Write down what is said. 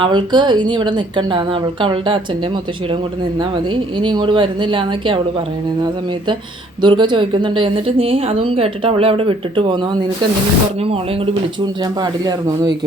അവൾക്ക് ഇനി ഇവിടെ നിൽക്കണ്ടെന്ന്, അവൾക്ക് അവളുടെ അച്ഛന്റെയും മുത്തശ്ശിയുടെയും കൂടെ നിന്നാൽ മതി, ഇനി ഇങ്ങോട്ട് വരുന്നില്ല എന്നൊക്കെ അവൾ പറയണേന്ന്. ആ സമയത്ത് ദുർഗ ചോദിക്കുന്നുണ്ട്, എന്നിട്ട് നീ അതും കേട്ടിട്ട് അവളെ അവിടെ വിട്ടിട്ട് പോന്നോ, നിനക്ക് എന്തെങ്കിലും പറഞ്ഞ് മോളെ ഇങ്ങോട്ട് വിളിച്ചു കൊണ്ടുവരാൻ പാടില്ലായിരുന്നോ എന്ന് ചോദിക്കും.